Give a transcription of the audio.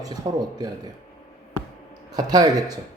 값이 서로 어때야 돼요? 같아야겠죠.